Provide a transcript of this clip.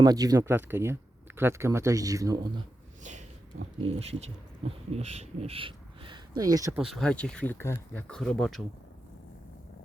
Ma dziwną klatkę, nie? Klatkę ma też dziwną ona. O, już idzie. O, już, już. No i jeszcze posłuchajcie chwilkę, jak chroboczą.